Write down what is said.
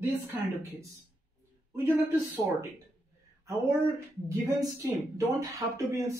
This kind of case, we don't have to sort it. Our given stream don't have to be in.